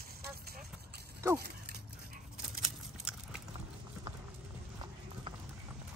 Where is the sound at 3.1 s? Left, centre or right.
Centre.